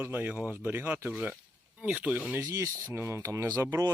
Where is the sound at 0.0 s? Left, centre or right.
Right.